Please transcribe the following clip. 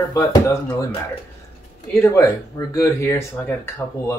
But it doesn't really matter. Either way, we're good here. So I got a couple